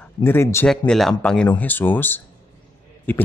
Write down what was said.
Nireject nila ang Panginoong Hesus.